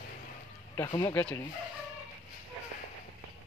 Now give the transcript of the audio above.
Udah gemuk guys ini.